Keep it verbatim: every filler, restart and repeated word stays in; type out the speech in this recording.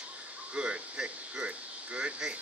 Good. Hey, good. Good. Hey.